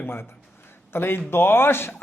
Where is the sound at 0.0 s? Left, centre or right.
Left.